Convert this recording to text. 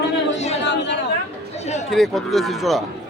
কিরে, কত চাইছিস জোড়া?